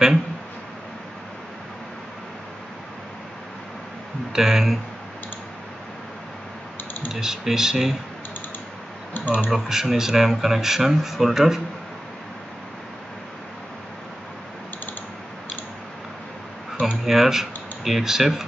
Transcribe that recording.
Then this PC, our location is RAM connection folder. From here DXF.